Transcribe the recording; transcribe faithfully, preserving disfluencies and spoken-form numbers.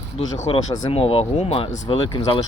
Дуже хороша зимова гума з великим залишком.